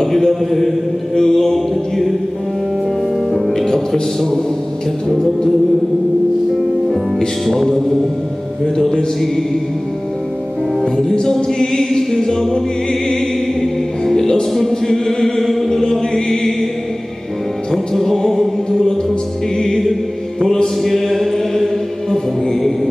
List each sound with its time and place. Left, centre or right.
0.0 s mantra: centre
0.3 s music: centre
1.1 s music: centre
3.3 s music: centre
3.5 s music: centre
7.2 s music: centre
8.7 s music: centre
10.8 s music: centre
15.8 s chant: centre
17.6 s music: centre
19.6 s chant: centre
20.8 s music: centre